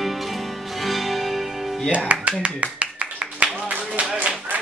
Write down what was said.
Yeah, thank you.